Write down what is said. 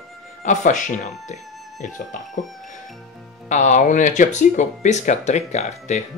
Affascinante il suo attacco. Ha un'energia psico, pesca 3 carte.